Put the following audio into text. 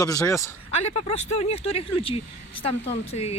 Dobrze, że jest. Ale po prostu niektórych ludzi stamtąd.